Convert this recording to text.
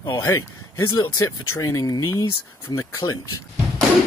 Oh hey, here's a little tip for training knees from the clinch.